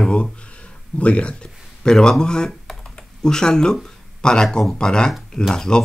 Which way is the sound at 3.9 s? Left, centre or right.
Centre.